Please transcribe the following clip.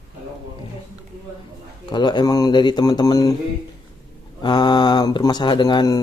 Kalau emang dari teman-teman bermasalah dengan